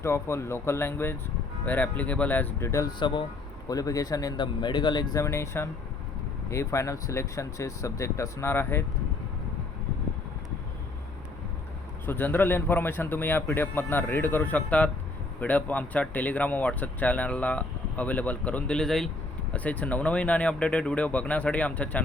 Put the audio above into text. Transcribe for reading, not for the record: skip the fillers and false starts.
Of a local language where applicable as details above. Qualification in the medical examination. हे final सिलेक्शनचे subject असणार आहेत. So general information तुम्ही या PDFमधनं read करू शकतात. PDF आमच्या टेलिग्राम, व्हॉट्सअप चॅनलला अवेलेबल करून दिली जाईल. असेच नवनवीन आणि अपडेटेड व्हिडिओ बघण्यासाठी आमच्या चॅनल.